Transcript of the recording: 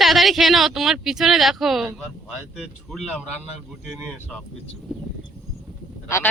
তাড়াতাড়ি খেয়ে নাও, তোমার পিছনে দেখো। একবার ভয়তে ছুটলাম রান্নার গুটিয়ে নিয়ে সব কিছু।